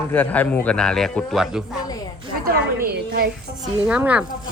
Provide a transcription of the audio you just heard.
เทื่อท้ายหมูกับนาแลกูตรวจอยู่ ไม่ต้องนี่ไทยสีงามงาม